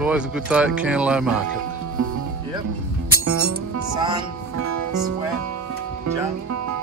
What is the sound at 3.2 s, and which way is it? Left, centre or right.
Music, right.